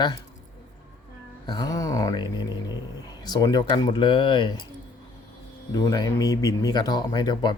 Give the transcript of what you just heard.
นะ อ๋อนี่นี่นี่นี่โซนเดียวกันหมดเลย ดูหน่อยมีบิ่นมีกระเทาะไหมเดี๋ยวปล่อย